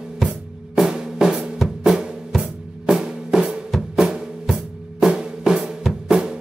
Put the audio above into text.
(no speech)